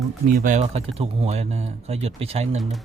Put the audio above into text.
มีแววว่าเขาจะถูกหวยนะเขาหยุดไปใช้เงินหรือ